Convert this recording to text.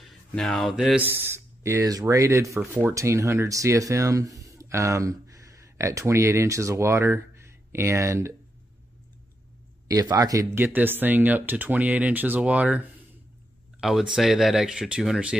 Now this is rated for 1400 CFM at 28 inches of water, and if I could get this thing up to 28 inches of water, I would say that extra 200